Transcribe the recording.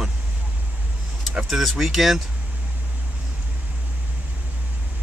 After this weekend.